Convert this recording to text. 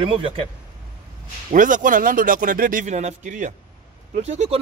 Remove your cap. Unaweza kuwa na landlord ako na dread hivi na anafikiria plot yako iko.